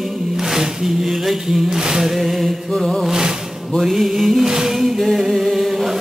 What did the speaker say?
به تیغ کین سر تو را بریده.